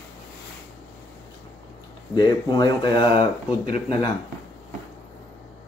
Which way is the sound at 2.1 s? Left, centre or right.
Centre.